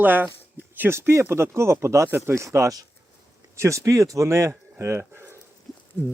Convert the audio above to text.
Але чи вспіє податкова подати той стаж, чи вспіють вони